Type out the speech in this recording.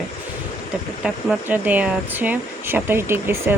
তারপর তাপমাত্রা দেয়া আছে 27 ডিগ্রি।